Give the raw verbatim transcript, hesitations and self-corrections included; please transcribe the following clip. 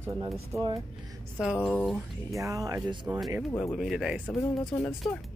To another store. So y'all are just going everywhere with me today. So we're gonna go to another store.